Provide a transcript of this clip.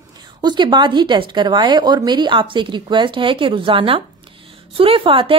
उसके बाद ही टेस्ट करवाए। और मेरी आपसे एक रिक्वेस्ट है कि रोजाना सूरह फातिहा।